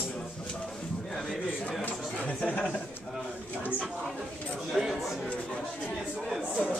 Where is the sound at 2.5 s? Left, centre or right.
Left.